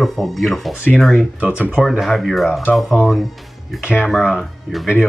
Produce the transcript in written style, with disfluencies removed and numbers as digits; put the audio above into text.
Beautiful, beautiful scenery. So it's important to have your cell phone, your camera, your video.